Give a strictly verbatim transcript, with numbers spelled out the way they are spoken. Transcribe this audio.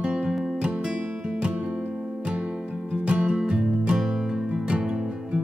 (no speech)